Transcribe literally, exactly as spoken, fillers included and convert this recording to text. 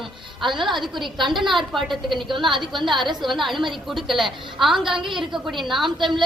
அதனால அதுக்குரிய கண்டன ஆர்ப்பாட்டத்துக்கு இன்னைக்கு வந்து அதுக்கு வந்து அரசு வந்து அனுமதி கொடுக்கல. ஆங்காங்கே இருக்கக்கூடிய நாம் தமிழர்.